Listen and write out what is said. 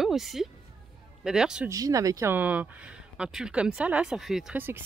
Aussi. Mais d'ailleurs, ce jean avec un pull comme ça, là, ça fait très sexy.